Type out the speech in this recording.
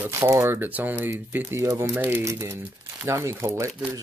A card that's only 50 of them made, and you know how many collectors